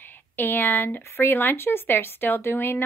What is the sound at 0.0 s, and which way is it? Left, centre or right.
Speech, left.